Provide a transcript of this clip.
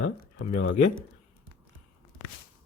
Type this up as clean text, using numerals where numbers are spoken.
현명하게.